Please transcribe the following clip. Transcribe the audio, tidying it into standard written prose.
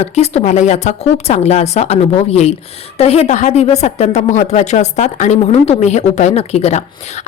नक्कीच तुम्हाला याचा खूप चांगला असा अनुभव येईल. तर हे 10 दिवस अत्यंत महत्त्वाचे असतात आणि म्हणून तुम्ही हे उपाय नक्की करा.